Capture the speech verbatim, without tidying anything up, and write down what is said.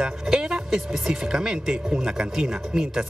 Era específicamente una cantina, mientras